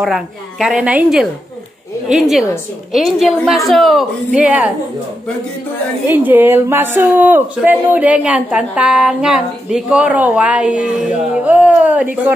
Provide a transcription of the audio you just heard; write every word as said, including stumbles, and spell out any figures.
Orang karena Injil. Injil, Injil masuk dia. Begitu yang Injil masuk penuh dengan tantangan di Korowai. Oh, di Korowai.